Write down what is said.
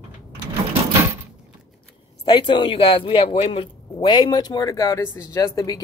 Stay tuned, you guys. We have way, way much more to go. This is just the beginning.